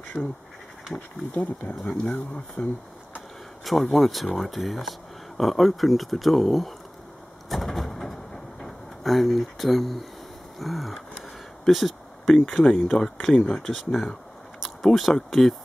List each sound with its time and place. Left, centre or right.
0.2 s speech: centre
1.9 s speech: centre
3.6 s speech: centre
7.4 s a sound: centre
10.6 s speech: centre
11.6 s a sound: centre
12.6 s speech: centre
13.7 s speech: centre